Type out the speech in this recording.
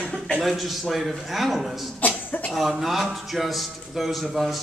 legislative analyst, not just those of us